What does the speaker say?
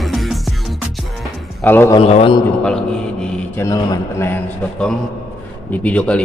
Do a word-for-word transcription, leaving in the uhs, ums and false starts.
Halo kawan-kawan, jumpa lagi di channel maintenance dot com. Di video kali